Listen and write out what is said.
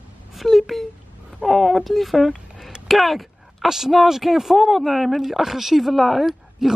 Flippy. Oh, wat lief hè. Kijk, als ze nou eens een keer een voorbeeld nemen, die agressieve lui. Die